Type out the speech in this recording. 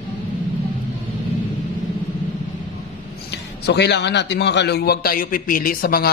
So kailangan natin mga kalugit, huwag tayo pipili sa mga